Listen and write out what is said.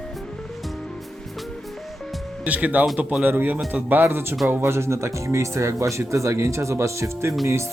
Przecież kiedy auto polerujemy, to bardzo trzeba uważać na takich miejscach jak właśnie te zagięcia. Zobaczcie, w tym miejscu.